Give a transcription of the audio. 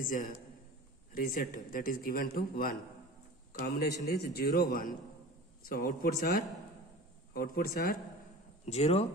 Is reset, that is given to 1. Combination is 0 1. So outputs are 0.